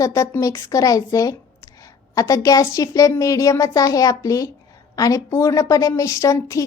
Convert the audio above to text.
सतत मिक्स करायचे. आता गॅसची फ्लेम मीडियमच आहे आपली आणि पूर्णपणे मिश्रण थिक.